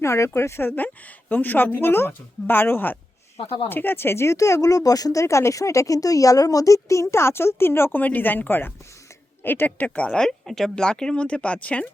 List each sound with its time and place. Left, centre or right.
0.0 s speech: left
4.4 s speech: left
5.2 s a woman's voice: left
7.9 s speech: left
10.1 s speech: centre